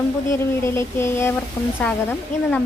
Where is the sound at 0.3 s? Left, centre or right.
Centre.